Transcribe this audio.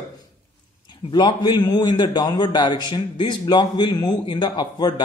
Block will move in the downward direction. This block will move in the upward